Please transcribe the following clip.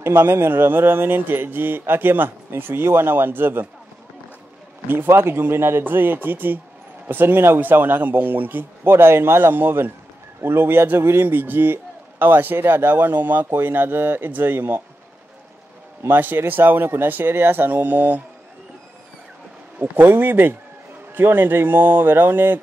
Imame min reme reme nin teji akema min shuyi wana wan zebem. Bi fo aki jumri na de zeye titi. Osen mina wisa wana kan bongun ki. Boda en malam moven. Ulo wiya ze wirimbi ji awa sheri ada wano ma ko ina ze ize yimo. Ma sheri sa wone kuna sheri asa no mo. Ukoi wibe. Kiyo ne ndre mo vera wone.